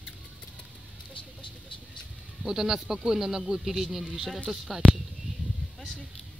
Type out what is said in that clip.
Пошли, пошли, пошли, пошли. Вот она спокойно ногой передней движет, а то скачет. Пошли.